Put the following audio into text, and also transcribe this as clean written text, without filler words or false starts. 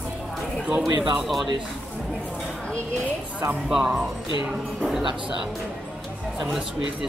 Go without all this sambal in the laksa. So I'm gonna squeeze this.